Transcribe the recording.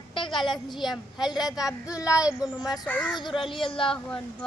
களஞ்சியம் ஹல்ரத் அப்துல்லா இப்னு மஸ்ஊத் ரலியல்லாஹு அன்ஹு.